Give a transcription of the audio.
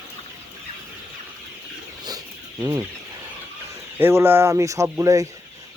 এগুলা আমি সবগুলোই।